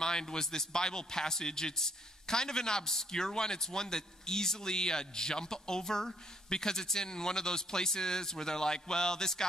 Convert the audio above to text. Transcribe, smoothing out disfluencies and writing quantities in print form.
Mind was this Bible passage. It's kind of an obscure one. It's one that easily jump over because it's in one of those places where they're like, well, this guy